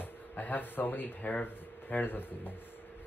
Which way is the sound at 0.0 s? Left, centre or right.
Left.